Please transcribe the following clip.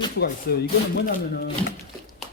수가 있어요. 이거는 뭐냐면은.